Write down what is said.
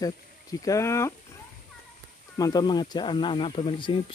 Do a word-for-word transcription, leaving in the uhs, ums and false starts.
Jika teman-teman mengajak anak-anak bermain di sini.